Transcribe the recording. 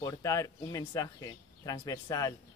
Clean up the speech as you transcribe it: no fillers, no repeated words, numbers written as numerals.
Portar un mensaje transversal.